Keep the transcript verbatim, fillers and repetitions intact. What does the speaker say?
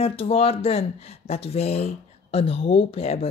Worden dat wij een hoop hebben.